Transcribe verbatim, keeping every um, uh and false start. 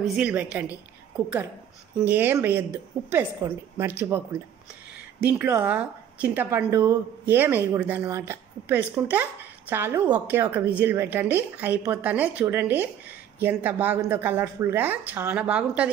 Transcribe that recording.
Whistle పెట్టండి cooker, ఇంకేం వేయద్దు. ఉప్పు వేసుకోండి మర్చిపోకుండా. దీంట్లో చింతపండు ఏం వేయకూడదు అనమాట. ఉప్పు వేసుకుంటే చాలు. ఒకే ఒక విజిల్ పెట్టండి, అయిపోతానే. చూడండి ఎంత బాగుందో, కలర్ఫుల్గా చాలా బాగుంటుంది.